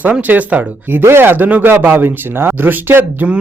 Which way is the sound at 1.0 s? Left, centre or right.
Right.